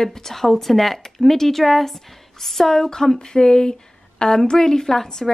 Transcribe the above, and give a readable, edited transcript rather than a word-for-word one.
Ribbed halterneck midi dress, so comfy, really flattering.